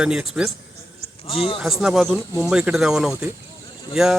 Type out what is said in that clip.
राणी express जी हसनाबादहून मुंबईकडे रवाना होते. या.